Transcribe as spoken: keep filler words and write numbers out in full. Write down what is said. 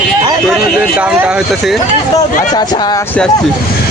তরমুজের দামটা হইতেছে। আচ্ছা আচ্ছা, আসছি আসছি।